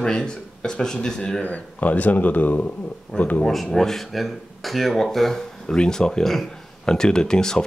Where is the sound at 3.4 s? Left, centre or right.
Centre.